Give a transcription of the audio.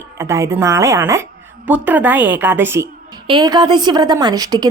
അതായത് നാളെയാണ് പുത്രദ ഏകാദശി. ഏകാദശി വ്രതം അനുഷ്ഠിക്കുന്ന.